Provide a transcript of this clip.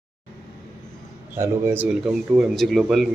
Hello guys, welcome to MG Global.